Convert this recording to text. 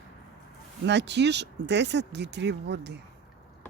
На ті ж 10 літрів води.